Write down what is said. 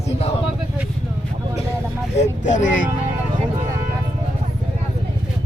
কবে খাইছিল? 1 তারিখ।